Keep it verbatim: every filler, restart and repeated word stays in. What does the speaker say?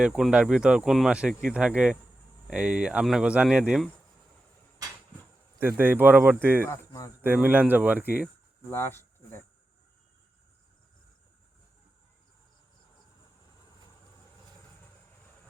কোনটার ভিতর কোন মাসে কি থাকে এই আপনাকে জানিয়ে দিম, তে এই পরবর্তীতে মিলান যাবো আর কি। লাস্ট।